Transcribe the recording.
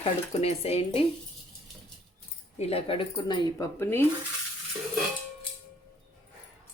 కడుక్కునేసేయండి. ఇలా కడుక్కున్న ఈ పప్పుని.